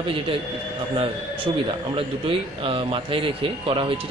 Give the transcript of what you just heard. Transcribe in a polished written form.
যেটা আপনার সুবিধা, আমরা দুটোই মাথায় রেখে করা হয়েছে।